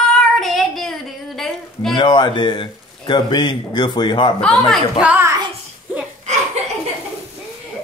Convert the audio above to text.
Do do do. No, I didn't. Cause being good for your heart, but oh my gosh.